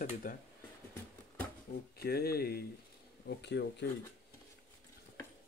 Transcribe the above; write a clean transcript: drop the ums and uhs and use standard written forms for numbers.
देता है। Okay okay okay.